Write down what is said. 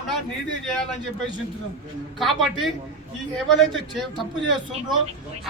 నీటి చేయాలని చెప్పేసి ఉంటున్నాం. కాబట్టి ఈ ఎవరైతే తప్పు చేస్తుండ్రో.